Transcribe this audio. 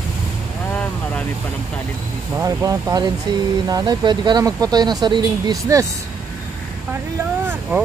Ah, marami palang talent dito. Marami pa ng talent si nanay. Pwede ka na magpatayo ng sariling business. Parlor.